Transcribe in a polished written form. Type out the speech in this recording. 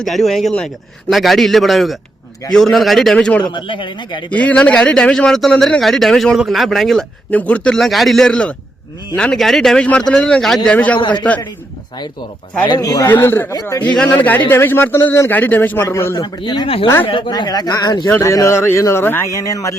ಗಾಡಿ ಒಯ್ಯಂಗಿಲ್ಲ ನಾ ಈಗ. ನಾ ಗಾಡಿ ಇಲ್ಲೇ ಬಿಡ ಈಗ. ಇವ್ರು ನನ್ನ ಗಾಡಿ ಡ್ಯಾಮೇಜ್ ಮಾಡ್ಬೇಕು. ಮೊದ್ಲೇ ಹೇಳಿನ ಗಾಡಿ. ಈಗ ನನ್ನ ಗಾಡಿ ಡ್ಯಾಮೇಜ್ ಮಾಡ್ತಾನಂದ್ರೆ ನನ್ನ ಗಾಡಿ ಡ್ಯಾಮೇಜ್ ಮಾಡ್ಬೇಕು. ನಾ ಬಿಡಂಗಿಲ್ಲ. ನಿಮ್ಗೆ ಗುರ್ತಿಲ್ಲ, ನನ್ನ ಗಾಡಿ ಇಲ್ಲೇ ಇರಲಿಲ್ಲ. ನನ್ನ ಗಾಡಿ ಡ್ಯಾಮೇಜ್ ಮಾಡ್ತಾನಂದ್ರೆ ನನ್ನ ಗಾಡಿ ಡ್ಯಾಮೇಜ್ ಆಗ್ಬೇಕು ಅಷ್ಟೇ. ಸೈಡ್ ತಗೋರಪ್ಪ. ಇಲ್ಲಲ್ರಿ, ಈಗ ನನ್ನ ಗಾಡಿ ಡ್ಯಾಮೇಜ್ ಮಾಡ್ತಾನಂದ್ರೆ ನನ್ನ ಗಾಡಿ ಡ್ಯಾಮೇಜ್ ಮಾಡ್ರಿ ಮೊದಲು ನೀವು. ಈಗ ನಾ ನಾ ಹೇಳ್ರಿ, ಏನ್ ಹೇಳಾರ, ಏನ್ ಹೇಳಾರ? ನಾ ಏನೇನ್ ಮೊದ್ಲು.